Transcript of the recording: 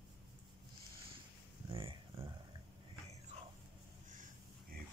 Nee.